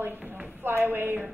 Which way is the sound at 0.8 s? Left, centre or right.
Right.